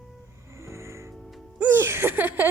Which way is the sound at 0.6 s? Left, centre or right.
Right.